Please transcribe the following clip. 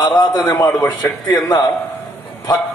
ಆರಾಧನೆ ಮಾಡುವ ಶಕ್ತಿಯನ್ನ ಭಕ್ತ.